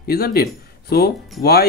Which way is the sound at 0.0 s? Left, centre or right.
Left.